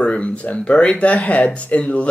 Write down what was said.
Rooms and buried their heads in the